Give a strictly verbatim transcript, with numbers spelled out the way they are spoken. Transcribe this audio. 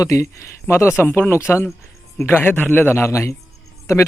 होती, मात्र संपूर्ण नुकसान ग्राह्य धरले जाणार नाही. तर.